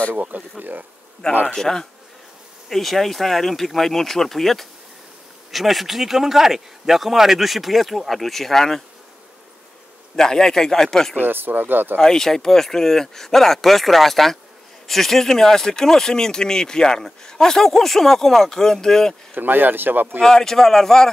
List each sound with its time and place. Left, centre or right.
0.2 s speech: right
1.5 s speech: centre
10.1 s speech: centre
11.1 s speech: right
12.0 s speech: centre
19.3 s speech: right
20.2 s speech: centre